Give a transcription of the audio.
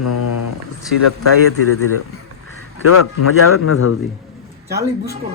Select થાય ધીરે ધીરે. કેવા મજા આવે કે નથી આવતી? ચાલી બુસ્કો.